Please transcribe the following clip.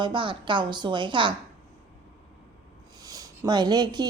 บาทเก่าสวยค่ะ หมายเลขที่